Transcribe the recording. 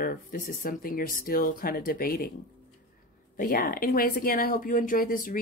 If this is something you're still kind of debating. But yeah, anyways, again, I hope you enjoyed this reading.